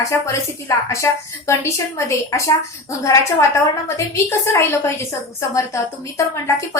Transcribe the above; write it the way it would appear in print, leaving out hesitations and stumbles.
अशा परिस्थितीला, अशा कंडिशनमध्ये, अशा घराच्या वातावरणामध्ये मी कसं राहिलं पाहिजे समर्थ? तुम्ही तर म्हणला की.